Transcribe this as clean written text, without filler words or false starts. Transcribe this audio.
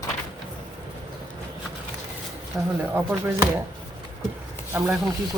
তাহলে অপর পেজে আমরা এখন কি